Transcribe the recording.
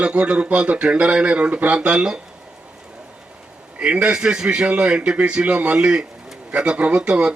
కోట్ల రూపాయలతో టెండర్ అయిన రెండు ప్రాంతాల్లో. ఇండస్ట్రీస్ విషయంలో ఎన్టీపీసీలో మళ్ళీ గత ప్రభుత్వం.